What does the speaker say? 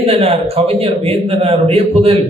வேந்தனார், கவிஞர் வேந்தனாருடைய புதல்.